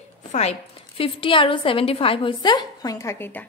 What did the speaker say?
5। 50 আৰু 75 হৈছে সংখ্যাকেইটা।